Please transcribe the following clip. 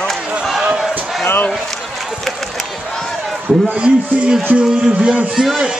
No. What about you, senior cheerleaders? Do you have spirit?